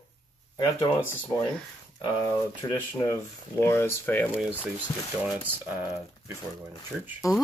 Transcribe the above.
I got donuts this morning. Tradition of Laura's family is they used to get donuts before going to church.